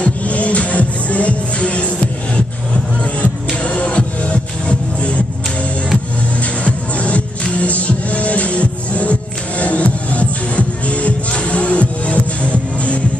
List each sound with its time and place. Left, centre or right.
0.0 s music: left
3.2 s music: left
6.6 s music: left